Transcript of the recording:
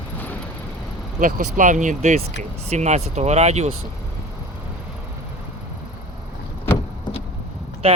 Легкосплавні диски 17 радіусу.